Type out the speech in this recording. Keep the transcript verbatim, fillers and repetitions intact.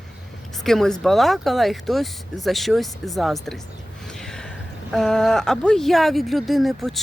З кимось балакала і хтось за щось заздрить. Е, Або я від людини почула.